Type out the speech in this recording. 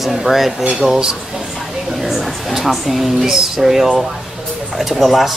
And bread, bagels, your toppings, cereal. I took the last